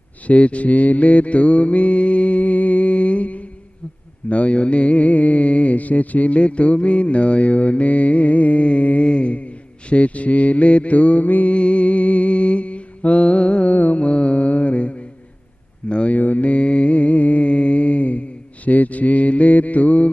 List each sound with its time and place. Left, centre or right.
0.3 s mantra: left
11.5 s mantra: left
13.7 s music: left
13.9 s mantra: left
16.1 s mantra: left